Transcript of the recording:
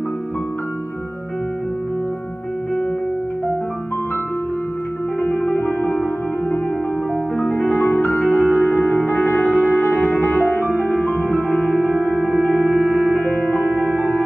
(no speech)